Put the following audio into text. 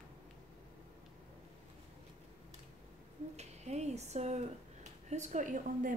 Okay, so who's got you on their